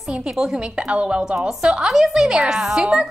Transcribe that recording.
Same people who make the LOL dolls. So obviously they are super